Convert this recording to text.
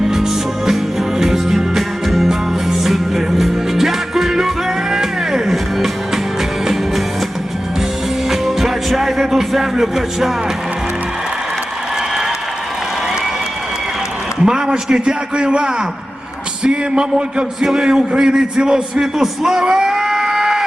Собі на різні теми. Дякую, люди! Качайте ту землю, качай! Мамочки, дякую вам! Всім мамулькам цілої України і цілого світу слава!